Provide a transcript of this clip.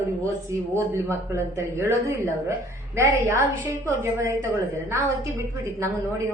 ಅವ್ರಿಗೆ ಓದಿಸಿ ಓದ್ಲಿ ಮಕ್ಕಳು ಅಂತೇಳಿ ಹೇಳೋದು ಇಲ್ಲ ಅವರು. ಬೇರೆ ಯಾವ ವಿಷಯಕ್ಕೂ ಅವ್ರು ಜವಾಬ್ದಾರಿ ತಗೊಳ್ಳೋದಿಲ್ಲ. ನಾವು ಅದಕ್ಕೆ ಬಿಟ್ಬಿಟ್ಟಿತ್ತು ನಮಗೆ ನೋಡಿ.